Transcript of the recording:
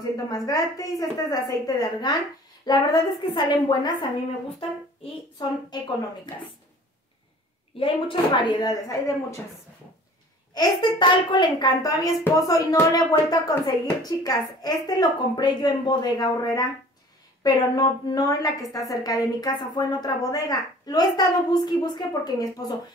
Más gratis. Este es de aceite de argán. La verdad es que salen buenas, a mí me gustan y son económicas. Y hay muchas variedades, hay de muchas. Este talco le encantó a mi esposo y no le he vuelto a conseguir, chicas. Este lo compré yo en Bodega Aurrera, pero no en la que está cerca de mi casa, fue en otra bodega. Lo he estado busque y busque porque mi esposo,